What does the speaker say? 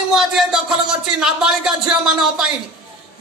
ମୁଁ ଆଜି ଦଖଲ କରିଛି ନାବାଳିକା ଝିଅମାନଙ୍କ ପାଇଁ।